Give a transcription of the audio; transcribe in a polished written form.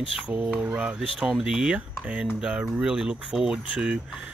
For this time of the year, and really look forward to